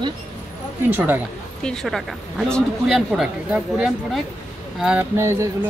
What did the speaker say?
300 টাকা। 300 টাকা। এগুলো কিন্তু কোরিয়ান প্রোডাক্ট, এটা কোরিয়ান প্রোডাক্ট। আর আপনি এই যেগুলো।